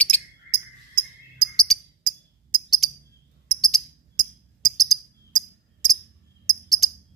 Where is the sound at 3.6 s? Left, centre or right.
Centre.